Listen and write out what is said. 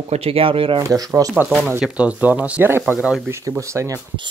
Ko čia gero yra? Dešros batonas, keptos duonos. Gerai, pagrauš biškį bus visai nieko.